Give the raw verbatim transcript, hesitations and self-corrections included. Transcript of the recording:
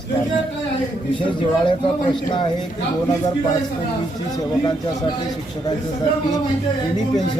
विशेष जिव्हाळ्याचा प्रश्न आहे की दोन हजार पाच पूर्वीची सेवकांच्यासाठी, शिक्षकांच्यासाठी जुनी पेन्शन.